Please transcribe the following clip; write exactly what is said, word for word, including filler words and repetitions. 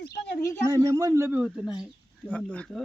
नाही, मी म्हणलं बी होतं, नाही ते म्हणलं होतं.